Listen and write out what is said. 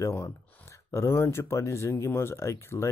پٮ۪وان۔ رٲنۍ چھِ پننہِ زندگی منٛز اَکہِ لٹہِ۔